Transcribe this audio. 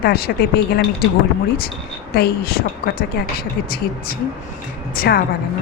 তার সাথে পেয়ে গেলাম একটু গোলমরিচ, তাই সব কটাকে একসাথে ছেঁচছি চা বানানো।